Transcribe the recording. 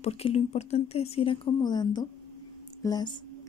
Porque lo importante es ir acomodando las